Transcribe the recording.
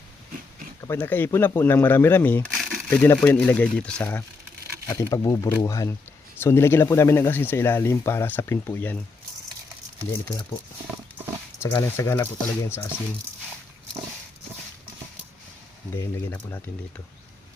Kapag nakaipon na po ng marami-rami, pwede na po yan ilagay dito sa ating pagbuburuhan. So nilagyan na po namin ng asin sa ilalim para sapin po yan. And then ito na po. Sagana-sagana po talaga yan sa asin. And then lagyan na po natin dito.